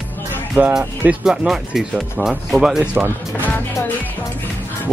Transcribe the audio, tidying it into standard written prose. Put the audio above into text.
That. This Black Knight t-shirt's nice. What about this one? This one.